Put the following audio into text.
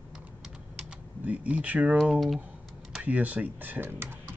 The Ichiro PSA 10.